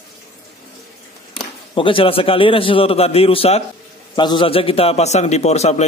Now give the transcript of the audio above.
Oke, jelas sekali resistor tadi rusak. Langsung saja kita pasang di power supply.